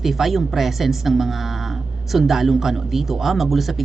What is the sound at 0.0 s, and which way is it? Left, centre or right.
A woman's voice, centre.